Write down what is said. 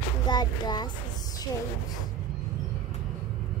Got glasses, shades.